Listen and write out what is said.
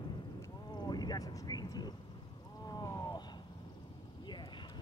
Oh, you got some screen too. Oh, yeah.